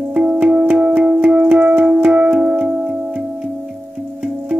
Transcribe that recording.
(no speech)